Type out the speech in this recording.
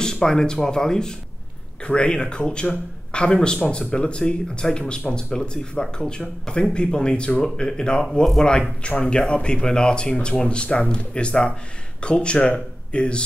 Buying into our values, creating a culture, having responsibility and taking responsibility for that culture. I think people need to, what I try and get our people in our team to understand is that culture is